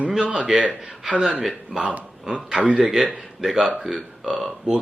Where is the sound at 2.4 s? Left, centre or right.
Right.